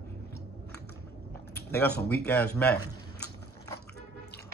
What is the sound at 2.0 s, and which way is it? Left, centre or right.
Speech, left.